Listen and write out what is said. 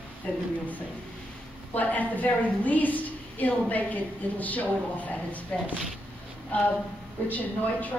than the real thing. But at the very least, it'll show it off at its best. Richard Neutra